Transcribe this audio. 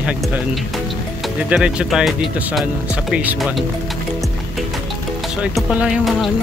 Hagdan. Didiretso tayo dito sa ano, sa phase 1. So ito pala yung mga ano,